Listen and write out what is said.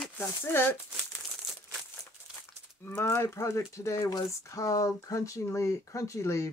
That's it. My project today was called Crunchy Leaves.